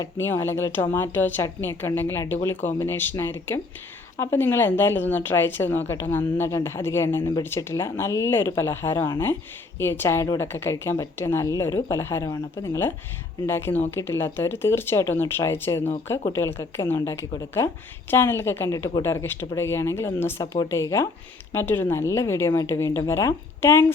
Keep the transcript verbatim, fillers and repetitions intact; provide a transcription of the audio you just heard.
ചട്നിയോ അല്ലെങ്കിൽ ടൊമാറ്റോ ചട്നിയൊക്കെ ഉണ്ടെങ്കിൽ അടിപൊളി കോമ്പിനേഷനായിരിക്കും. അപ്പോൾ നിങ്ങൾ എന്തായാലും ഇതൊന്ന് ട്രൈ ചെയ്ത് നോക്കട്ടോ. നന്നായിട്ടുണ്ട്, അധികം എണ്ണയൊന്നും പിടിച്ചിട്ടില്ല. നല്ലൊരു പലഹാരമാണ്. ഈ ചായയുടെ കൂടെയൊക്കെ കഴിക്കാൻ പറ്റിയ നല്ലൊരു പലഹാരമാണ്. അപ്പോൾ നിങ്ങൾ ഉണ്ടാക്കി നോക്കിയിട്ടില്ലാത്തവർ തീർച്ചയായിട്ടും ഒന്ന് ട്രൈ ചെയ്ത് നോക്കുക. കുട്ടികൾക്കൊക്കെ ഒന്ന് ഉണ്ടാക്കി കൊടുക്കുക. ചാനലൊക്കെ കണ്ടിട്ട് കൂട്ടുകാർക്ക് ഇഷ്ടപ്പെടുകയാണെങ്കിൽ ഒന്ന് സപ്പോർട്ട് ചെയ്യുക. മറ്റൊരു നല്ല വീഡിയോ ആയിട്ട് വീണ്ടും വരാം. Thanks.